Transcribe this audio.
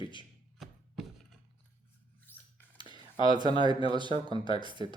Річ. Але це навіть не лише в контексті.